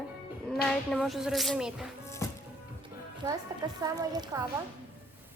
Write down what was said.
Навіть не можу зрозуміти. У нас така сама є кава.